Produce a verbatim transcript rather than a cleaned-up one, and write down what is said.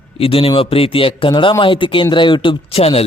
ಇದು ನಿಮ್ಮ ಪ್ರೀತಿಯ ಕನ್ನಡ ಮಾಹಿತಿ ಕೇಂದ್ರ ಯೂಟ್ಯೂಬ್ ಚಾನೆಲ್.